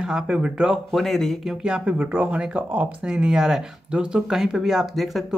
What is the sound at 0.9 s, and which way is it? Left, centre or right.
Speech, centre.